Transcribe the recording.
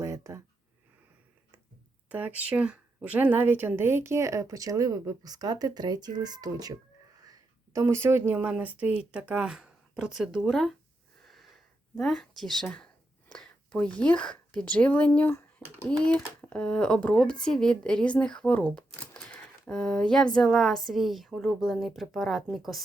Так що вже навіть он деякі почали випускати третій листочок. Тому сьогодні у мене стоїть така процедура, да, Тіша, по їх підживленню і обробці від різних хвороб. Я взяла свій улюблений препарат.